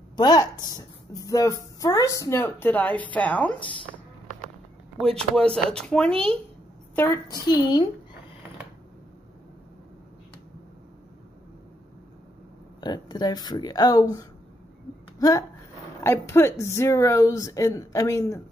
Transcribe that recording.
But the first note that I found, which was a 2013, what did I forget? Oh, huh? I put zeros in, I mean,